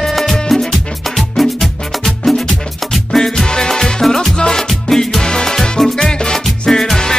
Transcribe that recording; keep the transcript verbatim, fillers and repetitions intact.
Me dicen el sabroso y yo no sé por qué. Será que